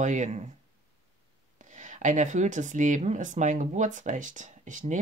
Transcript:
Ein erfülltes Leben ist mein Geburtsrecht. Ich nehme